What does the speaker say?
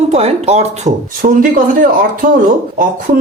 Point, অর্থ। সন্ধি কথাটির অর্থ হলো অক্ষুণ্ণ।